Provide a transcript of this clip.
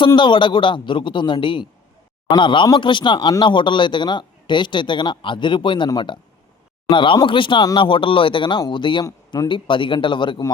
అలసంద వడ కూడా దొరుకుతుందండి. మన రామకృష్ణ అన్న హోటల్లో అయితే కనుక టేస్ట్ అయితే కనుక అదిరిపోయిందనమాట. మన రామకృష్ణ అన్న హోటల్లో అయితే కనుక ఉదయం నుండి 10 గంటల వరకు.